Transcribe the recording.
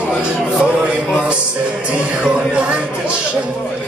Volimo se tiho najtiše.